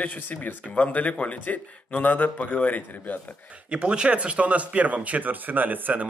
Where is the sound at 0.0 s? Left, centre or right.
Left.